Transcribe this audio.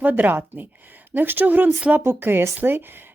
Квадратний. Ну, якщо ґрунт слабокислий,